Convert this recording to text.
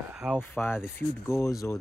how far the field goes or